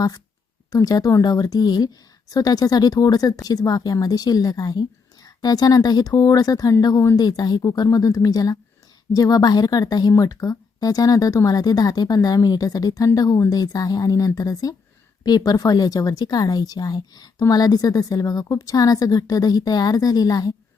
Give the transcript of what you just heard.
वाफ तुमच्या तोंडावरती येईल. सो त्याच्यासाठी थोडंसं तशीच वाफ यामध्ये शिल्लक आहे. त्याच्यानंतर हे थोडंसं थंड होऊन द्यायचं आहे. कुकरमधून तुम्ही ज्याला जेव्हा बाहेर काढता हे मटकं, त्याच्यानंतर तुम्हाला ते 10 ते 15 मिनिटासाठी थंड होऊन द्यायचं आहे आणि नंतरच हे पेपर फॉईल याच्यावरती काढायचे आहे. तुम्हाला दिसत असेल बघा, खूप छान असं घट्ट दही तयार झालेलं आहे.